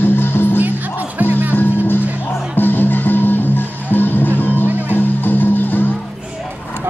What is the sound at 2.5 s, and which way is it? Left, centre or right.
Music, left.